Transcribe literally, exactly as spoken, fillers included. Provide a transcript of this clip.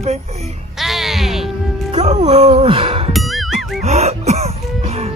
Baby. Hey! Go.